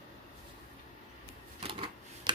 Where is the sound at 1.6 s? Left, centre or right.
Right.